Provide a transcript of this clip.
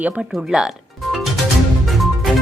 செய்யப்பட்டுள்ளார்.